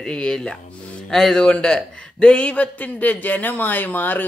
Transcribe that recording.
കഴിയില്ല. ആയതുകൊണ്ട് ദൈവത്തിന്റെ ജനമായി മാറുക.